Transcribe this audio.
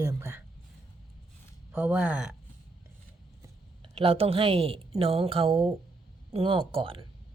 มค่ะ เพราะว่า เราต้องให้น้องเขา งอกก่อน